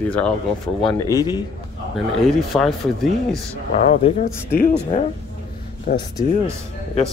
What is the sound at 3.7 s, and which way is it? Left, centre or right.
Speech, left.